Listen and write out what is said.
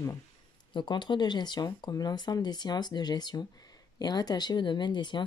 Le contrôle de gestion, comme l'ensemble des sciences de gestion, est rattaché au domaine des sciences.